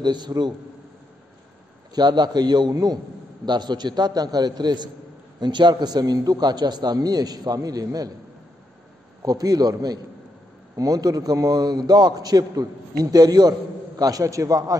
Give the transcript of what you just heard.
Desfrâu, chiar dacă eu nu, dar societatea în care trăiesc încearcă să-mi inducă aceasta mie și familiei mele, copiilor mei. În momentul în care mă dau acceptul interior că așa ceva,